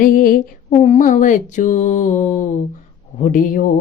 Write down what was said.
ഉമ്മ വച്ചു. ഓടിയോ.